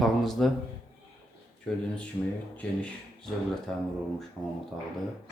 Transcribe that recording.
Otağımızda gördüyünüz kimi geniş zövqlə təmir olunmuş hamam otağıdır.